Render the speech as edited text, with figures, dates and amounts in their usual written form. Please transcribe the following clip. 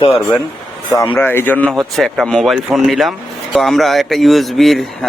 পারবেন। তো আমরা এই জন্য হচ্ছে একটা মোবাইল ফোন নিলাম। তো আমরা একটা ইউএসবির